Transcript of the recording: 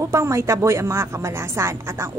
Upang maitaboy ang mga kamalasan at ang